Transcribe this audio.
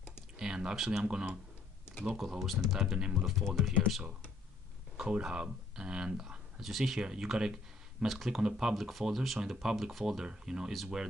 And actually I'm gonna localhost and type the name of the folder here, so CodeHub. And as you see here, you must click on the public folder. So in the public folder, you know, is where